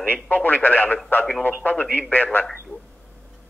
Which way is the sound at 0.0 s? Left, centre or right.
Left.